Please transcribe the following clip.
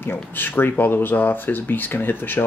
scrape all those off. His beak's going to hit the shelf.